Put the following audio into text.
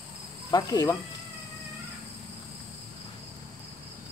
Bakeh, Bang.